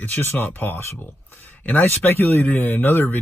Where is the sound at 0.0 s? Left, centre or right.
Left.